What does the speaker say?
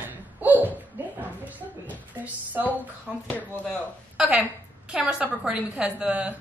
Ooh, damn, they're slippery. They're so comfortable though. Okay, camera stop recording because the